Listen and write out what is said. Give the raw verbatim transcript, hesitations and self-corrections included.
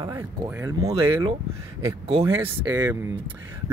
Escoges el modelo, escoges eh,